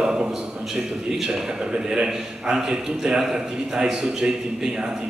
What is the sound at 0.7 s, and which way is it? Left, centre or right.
A man's voice, centre.